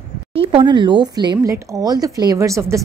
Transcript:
Keep on a low flame, let all the flavors of the